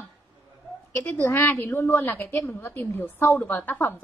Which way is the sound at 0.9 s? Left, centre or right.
Left.